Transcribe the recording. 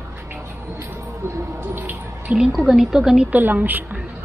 Feeling ko ganito, ganito lang siya.